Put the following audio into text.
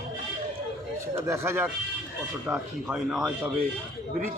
সেটা দেখা যাক কতটা কী হয় না হয়, তবে ব্রিজ।